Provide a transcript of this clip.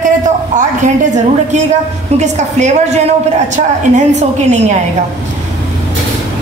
करें तो 8 घंटे ज़रूर रखिएगा, क्योंकि इसका फ्लेवर जो है ना वो फिर अच्छा इन्हेंस होके नहीं आएगा।